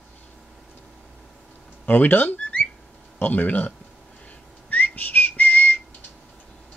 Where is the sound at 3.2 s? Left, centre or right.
Left.